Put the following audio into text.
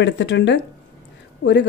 എടുത്തിട്ടുണ്ട്. ഒരു